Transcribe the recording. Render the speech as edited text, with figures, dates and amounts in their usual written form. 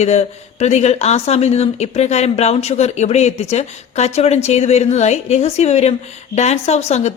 പ്രതികൾ ആസാമിൽ നിന്നും ഇപ്രകാരം ബ്രൗൺ ഷുഗർ ഇവിടെ എത്തിച്ച് കച്ചവടം ചെയ്തു വരുന്നതായി രഹസ്യവിവരം ഡാൻസാഫ് സംഘത്തിന്.